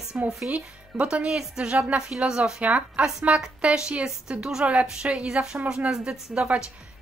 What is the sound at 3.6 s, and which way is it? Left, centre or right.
A woman's voice, centre.